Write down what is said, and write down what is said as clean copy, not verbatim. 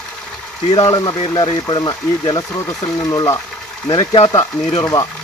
ചീരാൾ എന്ന പേരിൽ അറിയപ്പെടുന്ന ഈ ജലസ്രോതസ്സിൽ നിന്നുള്ള നിലയ്ക്കാത്ത നീരുറവ.